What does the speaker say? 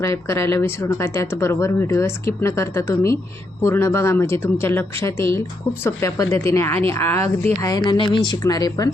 Subscribe करायला विसरू नका. त्याचबरोबर व्हिडिओ स्किप न करता तुम्ही पूर्ण बघा, म्हणजे तुमच्या लक्षात येईल खूप सोप्या पद्धतीने आणि अगदी आहे ना नवीन शिकणारे पण.